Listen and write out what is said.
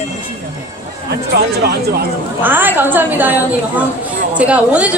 아, 감사합니다, 형님. 아, 제가 오늘.